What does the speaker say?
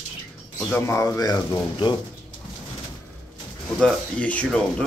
Bu da mavi beyaz oldu. Bu da yeşil oldu.